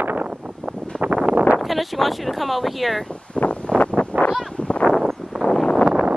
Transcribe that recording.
Kendall, she wants you to come over here.